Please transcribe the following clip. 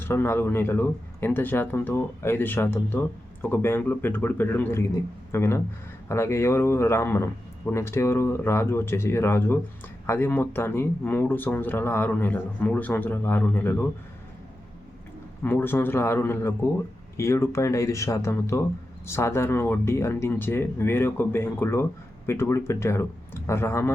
4 నెలలు ఎంత శాతంతో? 5 శాతంతో ఒక బ్యాంకులో పెట్టుబడి పెట్టడం జరిగింది. ఓకేనా? అలాగే ఎవరు? రామ్మనం. ఇప్పుడు నెక్స్ట్ ఎవరు? రాజు వచ్చేసి, రాజు అదే మొత్తాన్ని 3 సంవత్సరాల 6 నెలలు, 3 సంవత్సరాల 6 నెలలు, 3 సంవత్సరాల 6 నెలలకు 7.5 శాతంతో సాధారణ వడ్డీ అందించే వేరొక బ్యాంకులో పెట్టుబడి పెట్టాడు. రామ.